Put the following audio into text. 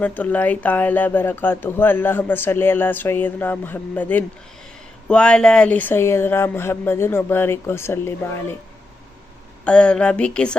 வரஹ்மத்துல்லாஹி தஆலா பரகாத்துஹு. அல்லாஹும்ம ஸல்லி அலா சய்யிதுனா முஹம்மதின் வஅலா அலி சய்யிதுனா முஹம்மதின் வபாரிக் வஸல்லிம் அலைஹி. நபிக்கு.